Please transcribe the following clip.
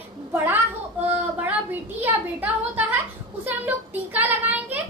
बड़ा बेटी या बेटा होता है उसे हम लोग टीका लगाएंगे।